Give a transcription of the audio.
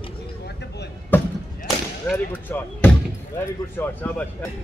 Very good shot, very good shot, शाबाश।